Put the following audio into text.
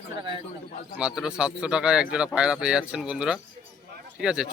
মাত্র 700 টাকায় এক জোড়া পায়রা পেয়ে যাচ্ছেন বন্ধুরা, ঠিক আছে।